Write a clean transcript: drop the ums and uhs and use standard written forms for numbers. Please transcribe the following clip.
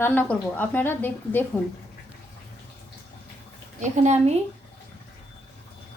রান্না করব, আপনারা দেখুন। এখানে আমি